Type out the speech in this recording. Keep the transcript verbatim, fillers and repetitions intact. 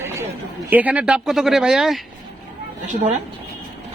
এখানে ডাব কত করে ভাইয়া? একশো ধরেন।